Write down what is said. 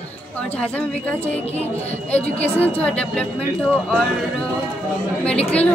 और झाझा में विकास चाहिए कि एजुकेशन थोड़ा डेवलपमेंट हो और मेडिकल।